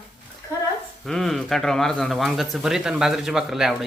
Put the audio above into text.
खरंच? कंटाळा महाराजांना वांगाचं भरीत आणि बाजरीची भाकर लय आवडायची.